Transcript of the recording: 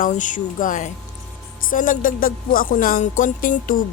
Sugar. So nagdagdag po ako ng konting tubig.